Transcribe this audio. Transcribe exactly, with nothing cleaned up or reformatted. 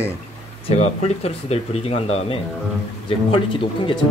제가 Polypterus들 breeding한 다음에 이제 quality 높은 개체.